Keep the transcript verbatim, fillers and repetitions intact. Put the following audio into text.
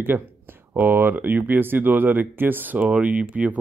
ठीक है। और U P S C दो हज़ार इक्कीस और E P F O.